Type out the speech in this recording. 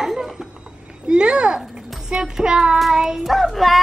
Look! Surprise!